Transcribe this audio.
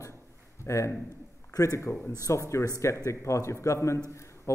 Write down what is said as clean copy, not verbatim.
critical and soft Euroskeptic party of government,